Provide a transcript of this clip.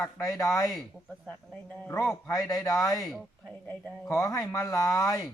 รคใด อุปสรรคใดๆ โรคภัยใด โรคภัยใดๆ ขอให้มาลาย